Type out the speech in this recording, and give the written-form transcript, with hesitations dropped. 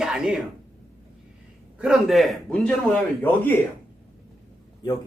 아니에요. 그런데 문제는 뭐냐면 여기에요. 여기.